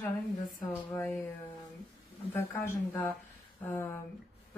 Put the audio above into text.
Želim da kažem da.